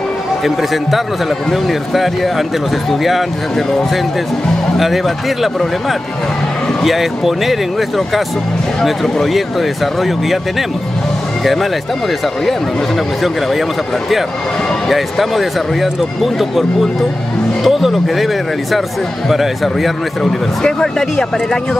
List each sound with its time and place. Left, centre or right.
1.5 s speech: centre
4.7 s speech: centre
8.8 s speech: centre
13.2 s speech: centre
14.9 s speech: centre
20.6 s speech: centre